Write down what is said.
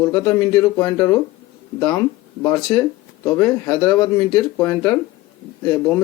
কলকাতা মিন্টেরও কয়েনটারও দাম বাড়ছে, তবে হায়দ্রাবাদ মিন্টের কয়েনটার বোম্বে।